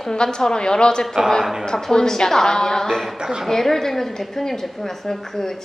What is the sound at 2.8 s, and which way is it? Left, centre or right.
A woman's voice, centre.